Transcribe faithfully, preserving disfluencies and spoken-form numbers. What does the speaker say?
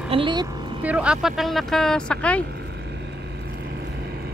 Ang liit, pero apat ang nakasakay.